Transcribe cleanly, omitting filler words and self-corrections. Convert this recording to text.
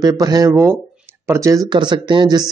Paper हैं वो purchase कर सकते हैं, जिससे।